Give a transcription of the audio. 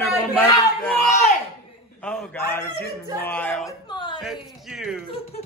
Mother's Day. Oh God, it's getting wild. It's cute.